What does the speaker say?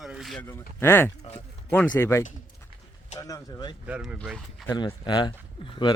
હે, કોણ છે એ ભાઈ? નામ છે ભાઈ? ધર્મીભાઈ. ધર્મેશ, હા.